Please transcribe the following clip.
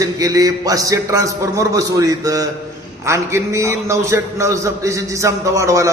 केली, 500 ट्रान्सफॉर्मर बसवली इथं. आणखीन मी 909 सबस्टेशनची क्षमता वाढवायला.